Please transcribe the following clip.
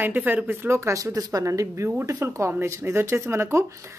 95 రూపీస్లో crush with spun అండి. Beautiful combination. ఇది వచ్చేసి మనకు.